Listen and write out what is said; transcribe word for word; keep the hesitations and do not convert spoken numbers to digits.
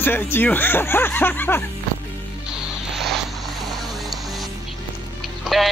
Certinho.